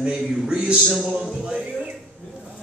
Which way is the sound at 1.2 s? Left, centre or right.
Centre.